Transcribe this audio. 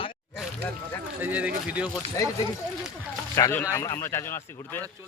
এই যে এদিকে ভিডিও করছে। চারজন, আমরা চারজন আসছি ঘুরতে।